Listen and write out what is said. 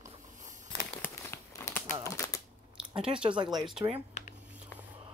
I don't know. It tastes just like Lay's to me.